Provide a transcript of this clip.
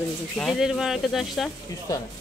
Fideleri var arkadaşlar. 100 tane.